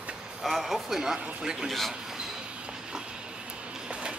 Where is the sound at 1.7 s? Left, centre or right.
Centre.